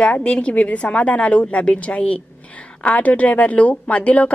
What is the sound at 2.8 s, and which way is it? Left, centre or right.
A woman's voice, left.